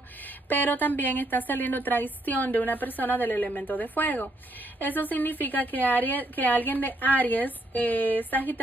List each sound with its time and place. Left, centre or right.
0.5 s a woman's voice: left